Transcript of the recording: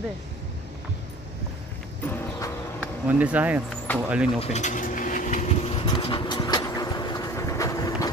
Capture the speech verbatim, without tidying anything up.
One Desire. Oh, alin open.